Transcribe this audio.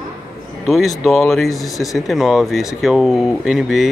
2 dólares e 69. Esse aqui é o NBA.